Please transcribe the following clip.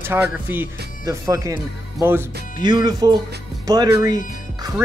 Photography, the fucking most beautiful, buttery,